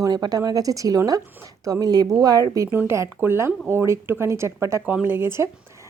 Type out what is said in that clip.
ধনেপাতা আমার কাছে ছিল না, তো আমি লেবু আর বিট নুনটা অ্যাড করলাম। ওর একটুখানি চটপাটা কম লেগেছে।